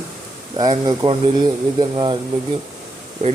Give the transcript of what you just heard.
Bank അക്കൗണ്ടിൽ വിതരണം ആരംഭിക്കും.